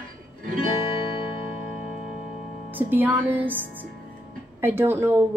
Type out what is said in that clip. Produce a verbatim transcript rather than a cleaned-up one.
To be honest, I don't know.